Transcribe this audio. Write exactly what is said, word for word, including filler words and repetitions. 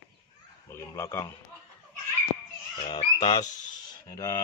Bagian belakang. Atas ini ada.